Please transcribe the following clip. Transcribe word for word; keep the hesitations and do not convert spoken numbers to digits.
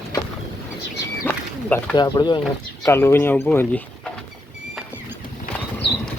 બાકી આપણે જો અહીંયા કાલુ અહીંયા ઊભું હજી.